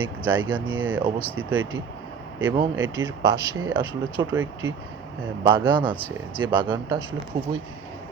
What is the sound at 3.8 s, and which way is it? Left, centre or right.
Speech, left.